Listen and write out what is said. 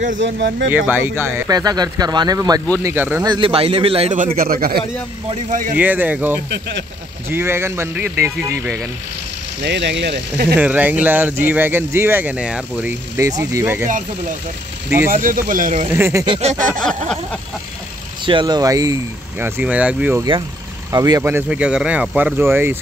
Zone 1 में ये भाई का है, पैसा खर्च करवाने पे मजबूर नहीं कर रहे हो ना, इसलिए भाई ने भी लाइट बंद कर रखा है। मॉडिफाई। ये देखो जी वैगन बन रही है, देसी जी वैगन। नहीं, रैंगलर है। Wrangler G wagon, G wagon है यार पूरी देसी जी वैगन। प्यार से बुलाओ सर, हमारे तो बोलेरो है। चलो भाई हंसी मजाक भी हो गया। अभी अपन इसमें क्या कर रहे हैं, अपर जो है।